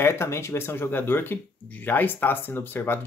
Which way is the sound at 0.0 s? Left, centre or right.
Left.